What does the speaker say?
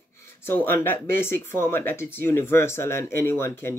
So on that basic format that it's universal and anyone can